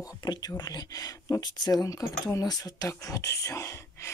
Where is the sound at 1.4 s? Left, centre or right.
Left.